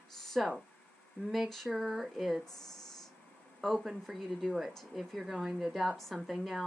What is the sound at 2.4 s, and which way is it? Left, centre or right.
Speech, centre.